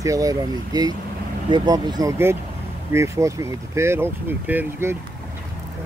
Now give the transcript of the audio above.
Tail light on the gate. Rear bumper's no good. Reinforcement with the pad. Hopefully the pad is good.